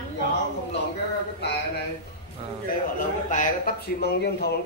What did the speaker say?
Giờ không làm cái tè này. Cái gọi là cái tè, cái tắp xi măng với thôi.